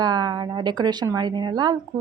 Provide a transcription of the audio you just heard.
Decoration ಮಾಡಿದ್ದೀನಲ್ಲ. ಅಲ್ಲಿ.